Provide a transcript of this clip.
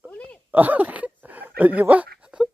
Ah, Sige ba?